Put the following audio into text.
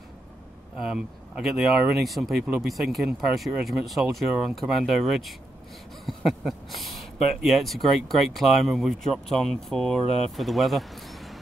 I get the irony, some people will be thinking Parachute Regiment soldier on Commando Ridge. But yeah, it's a great, great climb, and we've dropped on for the weather.